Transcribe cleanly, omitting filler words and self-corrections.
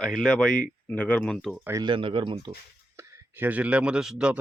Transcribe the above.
अहिल्याबाई नगर म्हणतो, अहिल्यानगर म्हणतो, ह्या जिल्ह्यामध्ये सुद्धा आता.